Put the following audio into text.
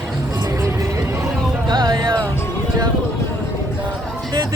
ছেড়ে দে নৌকায় আমি যাব মদিনা। দে।